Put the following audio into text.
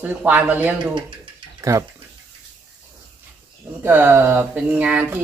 ซื้อควายมาเลี้ยงดู ครับ มันก็เป็นงานที่